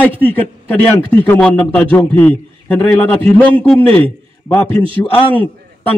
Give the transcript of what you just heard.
Ai kti kadiang kti kamon na bynta jong phi. Hynrei lada phi long kumne ba phin shu ang.